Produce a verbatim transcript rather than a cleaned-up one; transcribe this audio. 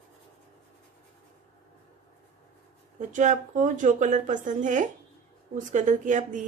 बच्चों, आपको जो कलर पसंद है उस कलर की आप दिए।